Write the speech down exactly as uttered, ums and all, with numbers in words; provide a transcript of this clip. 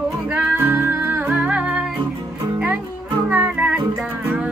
Ang imong ngalan.